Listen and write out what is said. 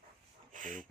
Pero.